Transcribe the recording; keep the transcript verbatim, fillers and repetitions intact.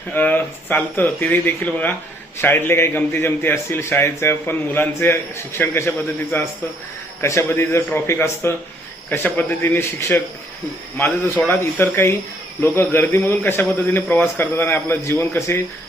अ, चालतं ते देखील बघा. शाळेतले काही गमती जमती असतील, शाळेच्या पण मुलांचे शिक्षण कशा पद्धतीचं असतं, कशा पद्धतीचं ट्रॉफिक असतं, कशा पद्धतीने शिक्षक, माझं तर सोडा, इतर काही लोक गर्दीमधून कशा पद्धतीने प्रवास करतात आणि आपलं जीवन कसे.